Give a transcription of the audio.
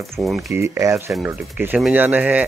Phone की apps and notification में जाना है।